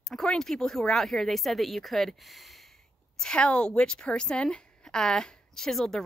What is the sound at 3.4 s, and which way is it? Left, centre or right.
A woman's voice, left.